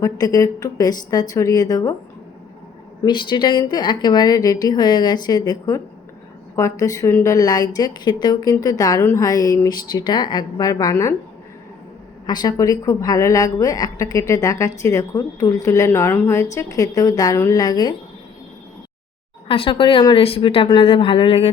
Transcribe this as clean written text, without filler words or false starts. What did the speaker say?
উপর থেকে একটু পেস্তা ছড়িয়ে দেবো। মিষ্টিটা কিন্তু একেবারে রেডি হয়ে গেছে। দেখুন কত সুন্দর লাগছে, খেতেও কিন্তু দারুণ হয় এই মিষ্টিটা। একবার বানান, আশা করি খুব ভালো লাগবে। একটা কেটে দেখাচ্ছি, দেখুন তুলতুলে নরম হয়েছে, খেতেও দারুণ লাগে। আশা করি আমার রেসিপিটা আপনাদের ভালো লেগে।